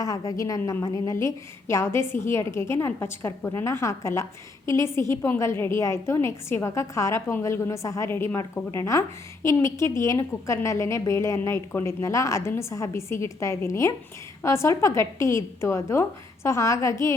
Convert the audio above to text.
ಹಾಗಾಗಿ ನಾನು ನಮ್ಮ ಮನೆಯಲ್ಲಿ ಯಾವುದೇ ಸಿಹಿ ಅಡುಗೆಗೆ ನಾನು ಪಚ್ಚಕರ್ಪೂರನ ಹಾಕಲ್ಲ. ಇಲ್ಲಿ ಸಿಹಿ ಪೊಂಗಲ್ ರೆಡಿ ಆಯಿತು. ನೆಕ್ಸ್ಟ್ ಇವಾಗ ಖಾರ ಪೊಂಗಲ್ಗೂ ಸಹ ರೆಡಿ ಮಾಡ್ಕೊಬಿಡೋಣ. ಇನ್ನು ಮಿಕ್ಕಿದ್ದು ಏನು ಕುಕ್ಕರ್ನಲ್ಲೇ ಬೇಳೆಯನ್ನು ಇಟ್ಕೊಂಡಿದ್ನಲ್ಲ, ಅದನ್ನು ಸಹ ಬಿಸಿಗಿಡ್ತಾ ಇದ್ದೀನಿ. ಸ್ವಲ್ಪ ಗಟ್ಟಿ ಇತ್ತು ಅದು, ಸೊ ಹಾಗಾಗಿ.